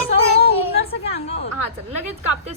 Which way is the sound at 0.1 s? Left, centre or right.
Centre.